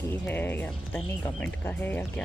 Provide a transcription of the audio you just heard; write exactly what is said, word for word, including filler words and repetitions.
है या पता नहीं गवर्नमेंट का है या क्या।